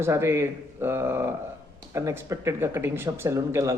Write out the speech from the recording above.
ఒకసారి అన్ఎక్స్పెక్టెడ్గా cutting shop సెలూన్కి వెళ్ళాలి.